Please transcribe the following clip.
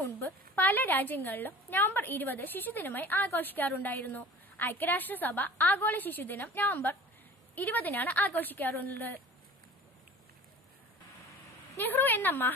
മുൻപ് പല രാജ്യങ്ങളിലും നവംബർ 20 ശിശുദിനമായി ആഘോഷിക്കാറുണ്ടായിരുന്നു. ഐക്യരാഷ്ട്രസഭ ആഗോള ശിശുദിനം നവംബർ 20-നാണ് ആഘോഷിക്കാറുള്ളത്. നെഹ്റു എന്ന